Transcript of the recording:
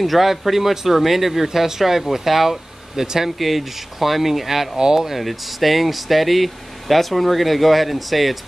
Drive pretty much the remainder of your test drive without the temp gauge climbing at all, and it's staying steady. That's when we're going to go ahead and say it's